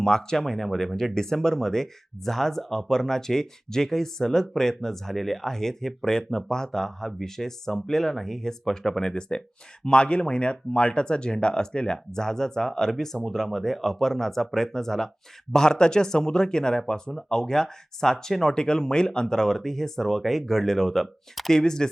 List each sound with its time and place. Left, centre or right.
0.0 s speech: centre